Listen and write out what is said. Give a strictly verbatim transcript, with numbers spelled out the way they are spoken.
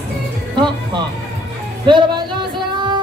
하, 하. 네, 여러분 안녕하세요.